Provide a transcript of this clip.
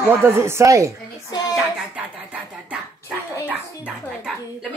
What does it say? It says to a super duper.